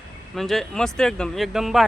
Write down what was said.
म्हणजे मस्त, एकदम एकदम भारी.